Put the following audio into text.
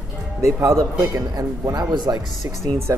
They piled up quick, and when I was like 16,